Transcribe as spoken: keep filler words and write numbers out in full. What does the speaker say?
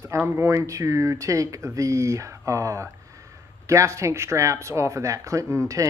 I'm going to take the uh, gas tank straps off of that Clinton tank.